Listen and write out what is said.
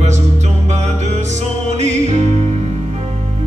L'oiseau tomba de son nid.